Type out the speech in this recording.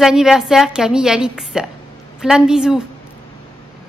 Anniversaire Camille Alix. Plein de bisous.